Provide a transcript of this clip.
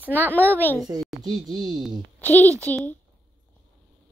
It's not moving. I say GG. GG.